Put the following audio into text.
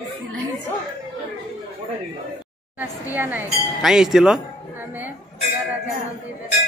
ଶ୍ରିୟା ନାୟକ। କାଇଁ ଆସିଥିଲ? ଆମେ ବୁଢ଼ା ରାଜା ମନ୍ଦିର।